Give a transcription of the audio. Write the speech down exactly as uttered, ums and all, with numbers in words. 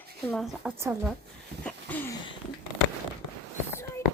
Bundan sonra atalım.